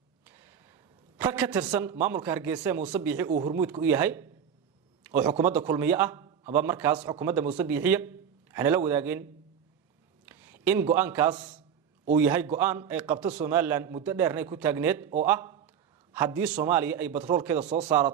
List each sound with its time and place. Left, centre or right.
1.1 s a man's voice: centre
3.3 s speech: right
3.5 s a man's voice: centre
10.2 s a man's voice: centre
15.2 s a sound: centre
16.6 s a man's voice: centre